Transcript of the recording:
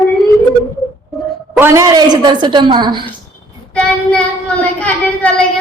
কোনে রয়েছে তোর ছোট মা? মনে খাটের তলে।